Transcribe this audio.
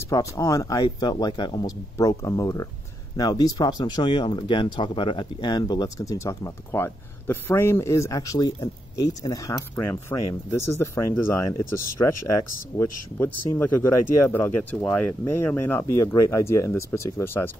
Props on, I felt like I almost broke a motor. Now, these props that I'm showing you, I'm going to again talk about it at the end, but let's continue talking about the quad. The frame is actually an 8.5 gram frame. This is the frame design. It's a StretchX, which would seem like a good idea, but I'll get to why it may or may not be a great idea in this particular size.